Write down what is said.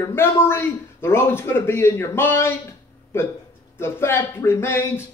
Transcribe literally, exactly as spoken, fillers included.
Your memory. They're always gonna be in your mind, but the fact remains.